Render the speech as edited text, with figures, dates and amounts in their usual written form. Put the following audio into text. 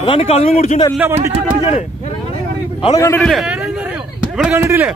അതാണ് കള്ളും കുടിച്ചോണ്ട് എല്ലാ വണ്ടിക്കിട്ടടിക്കാണ്. അവളെ കണ്ടിട്ടില്ലേ? ഇവിടെ കണ്ടിട്ടില്ലേ?